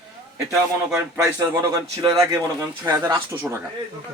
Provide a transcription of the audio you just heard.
এটা মনে করেন প্রাইসটা মনে করেন ছিল এর আগে মনে করেন 6800 টাকা।